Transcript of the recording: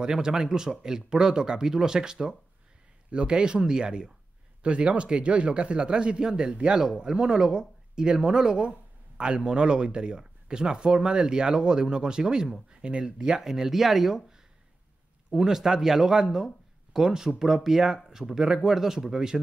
Podríamos llamar incluso el protocapítulo sexto, lo que hay es un diario. Entonces digamos que Joyce lo que hace es la transición del diálogo al monólogo y del monólogo al monólogo interior, que es una forma del diálogo de uno consigo mismo. En el diario uno está dialogando con su propio recuerdo, su propia visión.